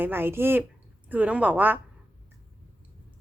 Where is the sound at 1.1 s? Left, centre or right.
Right.